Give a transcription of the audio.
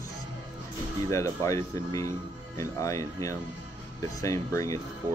He that abideth in me, and I in him, the same bringeth forth.